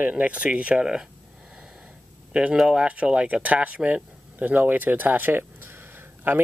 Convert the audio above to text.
Next to each other. There's no actual like attachment. There's no way to attach it.